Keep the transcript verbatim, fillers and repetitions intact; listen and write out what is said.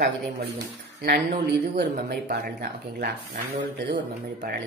கவிதை மொழியும். நன்னூல் இது ஒரு மெமரி பாடல் தான். ஓகேங்களா? நன்னூல்ன்றது ஒரு மெமரி பாடல்.